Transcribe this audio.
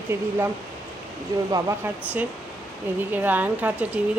দিলাম, যে ওর বাবা খাচ্ছে, এদিকে রায়ান খাচ্ছে, টিভি।